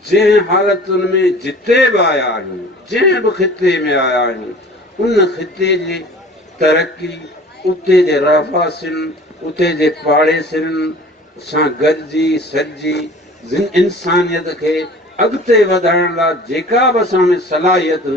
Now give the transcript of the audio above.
جنهن حالتن ۾ جتي به آيا آهيون، جنهن به خطي ۾ آيا آهيون، ان خطي جي ترقي، اتي جي رهواسين، اتي جي پاڙيسرين سان گڏجي سڏجي انسانيت کي اڳتي وڌائڻ لاء جيڪا به اسان ۾ صلاحيت.